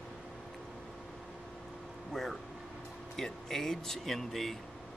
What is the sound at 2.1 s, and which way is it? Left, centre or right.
Speech, centre.